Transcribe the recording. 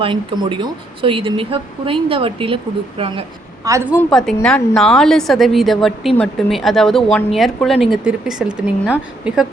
வாங்கிக்க முடியும். ஸோ இது மிக குறைந்த வட்டியில் கொடுக்குறாங்க. அதுவும் பார்த்திங்கன்னா 4% வட்டி மட்டுமே. அதாவது 1 இயர்க்குள்ளே நீங்கள் திருப்பி செலுத்துனீங்கன்னா மிக